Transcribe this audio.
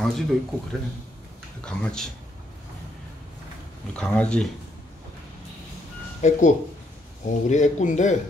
강아지도 있고 그래. 강아지. 우리 강아지. 애꾸. 우리 애꾸인데.